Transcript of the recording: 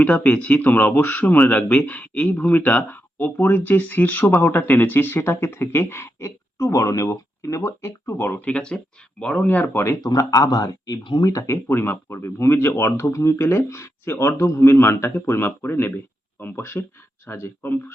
ভূমিটা পেয়েছি, তোমরা অবশ্যই মনে রাখবে এই ভূমিটা ওপরের যে শীর্ষ বাহুটা টেনেছি সেটাকে থেকে একটু বড় নেব। কি নেব? একটু বড়, ঠিক আছে। বড় নেওয়ার পরে তোমরা আবার এই ভূমিটাকে পরিমাপ করবে। ভূমির যে অর্ধভূমি পেলে সেই অর্ধভূমির মানটাকে পরিমাপ করে নেবে কম্পাসের সাহায্যে।